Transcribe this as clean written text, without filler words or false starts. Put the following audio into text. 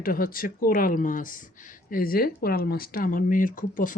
এটা হচ্ছে কোরাল মাছ। এই যে কোরাল মাছটা আমার মেয়ের খুব পছন্দ।